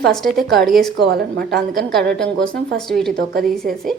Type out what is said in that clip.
First అయితే కడిగేసుకోవాలన్నమాట. అందుకని కడగటం కోసం ఫస్ట్ వీటి తొక్క తీసేసి.